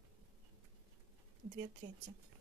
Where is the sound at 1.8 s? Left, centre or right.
Right.